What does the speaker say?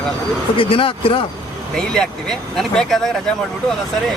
Okay, ದಿನ ಹಾಕ್ತೀರಾ? Daily ಹಾಕ್ತೀವಿ. ನನಗೆ ಬೇಕಾದಾಗ ರಜಾ ಮಾಡಿಬಿಟ್ಟು ಒಂದೊಂದ್ಸರಿ.